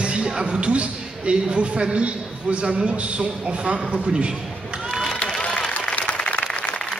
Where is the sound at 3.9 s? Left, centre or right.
Right.